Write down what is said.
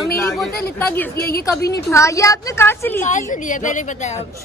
मेरी बोतल इतना घिसती है, ये कभी नहीं टूटी। हाँ, ये आपने कहाँ से ली थी? कहाँ से लिया पहले बताया आप।